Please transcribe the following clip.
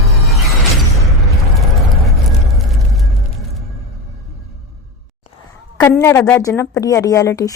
ಕನ್ನಡದ ಜನಪ್ರಿಯ ರಿಯಾಲಿಟಿ.